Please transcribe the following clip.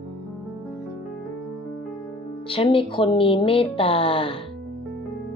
ฉันเป็นคนมีเมตตา